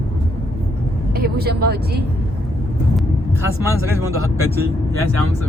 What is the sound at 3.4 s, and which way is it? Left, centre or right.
Speech, centre.